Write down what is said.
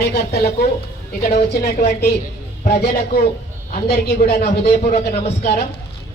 కార్యకర్తలకు, ఇక్కడ వచ్చినటువంటి ప్రజలకు అందరికీ కూడా నా హృదయపూర్వక నమస్కారం.